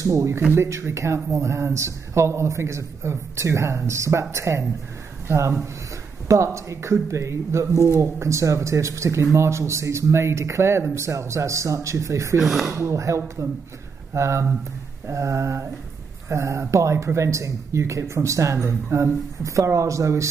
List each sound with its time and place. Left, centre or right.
0.0 s speech: right
0.4 s speech: right
12.4 s speech: centre
12.7 s speech: right